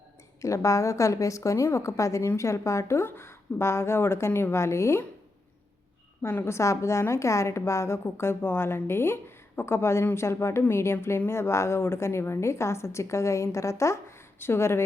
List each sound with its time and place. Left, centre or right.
0.4 s a woman's voice: left
6.2 s a woman's voice: left